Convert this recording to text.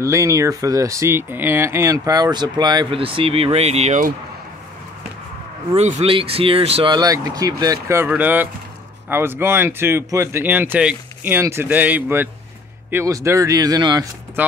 Linear for the C and power supply for the CB radio. Roof leaks here, so I like to keep that covered up. I was going to put the intake in today, but it was dirtier than I thought.